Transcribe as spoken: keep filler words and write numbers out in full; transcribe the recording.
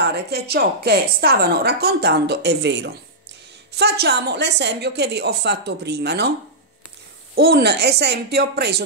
Che ciò che stavano raccontando è vero. Facciamo l'esempio che vi ho fatto prima, no? Un esempio preso.